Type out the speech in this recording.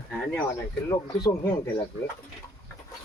หาแนวอันนั้นขึ้นลมคือส่งแห้งแต่ละเด้อ